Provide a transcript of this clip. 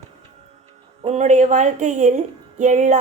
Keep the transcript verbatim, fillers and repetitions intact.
உன்னுடைய வாழ்க்கையில் எல்லா.